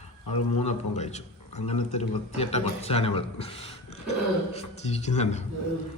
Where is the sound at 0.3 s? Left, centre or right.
Left.